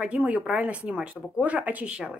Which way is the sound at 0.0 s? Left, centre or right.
Right.